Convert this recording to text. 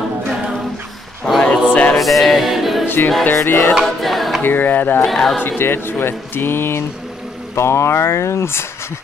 All right, it's Saturday, June 30th, here at Algee Ditch with Dean Barnes.